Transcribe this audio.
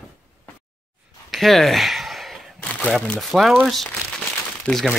Okay, grabbing the flowers. This is gonna be